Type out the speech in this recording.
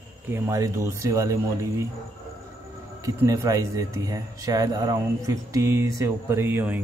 कि हमारी दूसरी वाली मोली भी कितने प्राइस देती है। शायद अराउंड 50 से ऊपर ही होंगे।